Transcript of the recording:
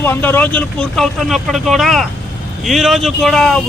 100 రోజులు పూర్తవుతున్నప్పుడు కూడా ఈ రోజు కూడా.